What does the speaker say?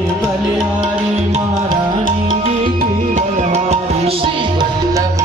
बलिहारी महारानी जी की बलिहारी। श्री वल्लभ।